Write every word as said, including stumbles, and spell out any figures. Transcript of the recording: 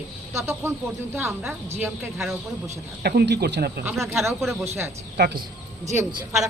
ততক্ষণ পর্যন্ত আমরা জিএমকে ঘেরাও করে বসে থাকব। এখন কি করছেন আপনারা? আমরা ঘেরাও করে বসে আছি। কাকে? জিএমকে, ফারাক্কা।